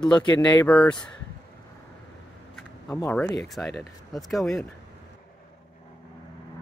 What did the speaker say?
Looking neighbors. I'm already excited. Let's go in.